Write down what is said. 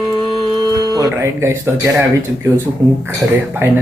All right guys, તો અત્યારે આવી ચૂક્યો છું હું ઘરે ફાઇનલ.